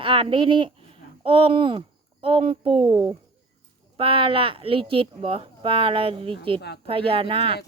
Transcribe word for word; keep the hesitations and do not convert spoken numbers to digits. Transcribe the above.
อ่านดีนี่ องค์องค์ปู่ ปาละลิจิตบ่ปาละลิจิตพญานาค